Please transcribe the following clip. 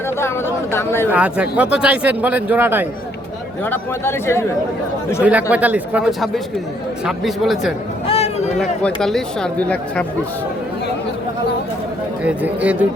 আমাদের কোনো দাম নাই। আচ্ছা, কত চাইছেন বলেন জোড়াটাই? জোড়াটা 45 আসবে। 2 লাখ 45। কত? 26 কেজি। 26 বলেছেন। 2 লাখ 45 আর 2 লাখ 26। এই যে এই দুই।